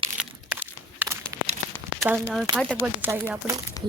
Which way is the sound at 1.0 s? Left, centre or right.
Centre.